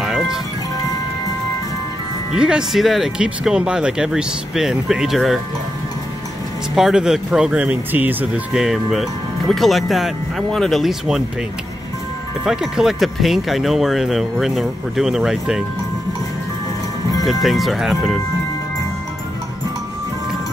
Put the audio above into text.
Wilds. You guys see that? It keeps going by like every spin, major. It's part of the programming tease of this game, but can we collect that? I wanted at least one pink. If I could collect a pink, I know we're doing the right thing. Good things are happening.